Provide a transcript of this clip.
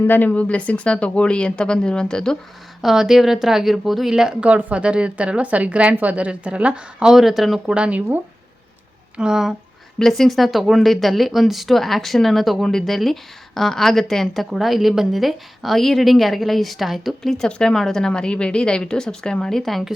ನೀವು ಬ್ಲೆಸ್ಸಿಂಗ್ಸ್ನ ತೊಗೊಳ್ಳಿ ಅಂತ ಬಂದಿರುವಂಥದ್ದು. ದೇವ್ರ ಹತ್ರ ಆಗಿರ್ಬೋದು, ಇಲ್ಲ ಗಾಡ್ ಫಾದರ್ ಇರ್ತಾರಲ್ವ, ಸಾರಿ, ಗ್ರ್ಯಾಂಡ್ ಫಾದರ್ ಇರ್ತಾರಲ್ಲ, ಅವ್ರ ಹತ್ರನೂ ಕೂಡ ನೀವು ಬ್ಲೆಸ್ಸಿಂಗ್ಸ್ನ ತೊಗೊಂಡಿದ್ದಲ್ಲಿ, ಒಂದಿಷ್ಟು ಆ್ಯಕ್ಷನನ್ನು ತೊಗೊಂಡಿದ್ದಲ್ಲಿ ಆಗುತ್ತೆ ಅಂತ ಕೂಡ ಇಲ್ಲಿ ಬಂದಿದೆ. ಈ ರೀಡಿಂಗ್ ಯಾರಿಗೆಲ್ಲ ಇಷ್ಟ ಆಯಿತು, ಪ್ಲೀಸ್ ಸಬ್ಸ್ಕ್ರೈಬ್ ಮಾಡೋದನ್ನು ಮರಿಬೇಡಿ. ದಯವಿಟ್ಟು ಸಬ್ಸ್ಕ್ರೈಬ್ ಮಾಡಿ. Thank you.